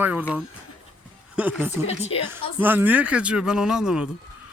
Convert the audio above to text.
Oradan. Kaçıyor. Lan niye kaçıyor, ben onu anlamadım.